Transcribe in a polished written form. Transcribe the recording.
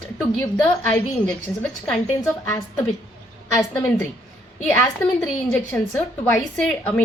To give the IV injections which contains of Astymin 3. ఈ Astymin 3 injections twice I mean.